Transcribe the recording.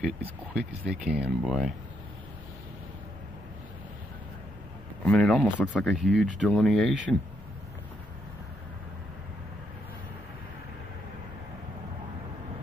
It as quick as they can, boy. I mean, it almost looks like a huge delineation.